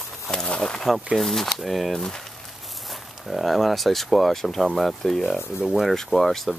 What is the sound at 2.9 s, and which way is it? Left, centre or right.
Speech, centre.